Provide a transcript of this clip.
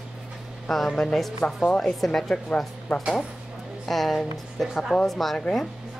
A nice ruffle, asymmetric ruffle, and the couple's monogram.